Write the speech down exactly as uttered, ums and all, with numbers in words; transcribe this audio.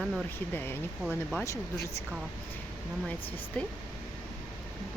Орхідея. Ніколи не бачила, дуже цікава. Вона має цвісти.